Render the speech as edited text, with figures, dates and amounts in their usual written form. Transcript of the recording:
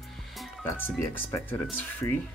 That's to be expected, it's free.